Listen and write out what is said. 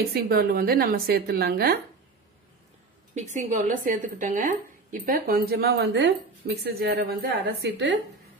Mixing Pavul வந்து நம்ம சேர்த்துடலாங்க. Mixing பவுலில் சேர்த்துக்கிட்டோங்க. இப்போ கொஞ்சமாக வந்து மிக்ஸி ஜாரை வந்து அலசிட்டு.